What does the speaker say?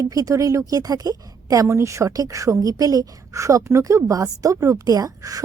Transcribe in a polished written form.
ভিতরে লুকিয়ে থাকে, তেমনি সঠিক সঙ্গী পেলে স্বপ্নকেও বাস্তব রূপ দেয়া।